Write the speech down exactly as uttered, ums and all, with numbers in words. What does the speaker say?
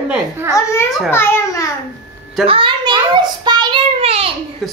Man. और मैं हूँ अच्छा। फायरमैन। चल। और मैं हूँ स्पाइडरमैन। तो।